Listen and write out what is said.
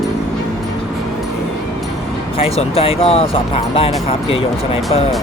ใครสนใจก็สอบถามได้นะครับ เกียร์ยงสไนเปอร์